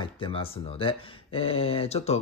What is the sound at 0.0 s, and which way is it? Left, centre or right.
Speech, centre.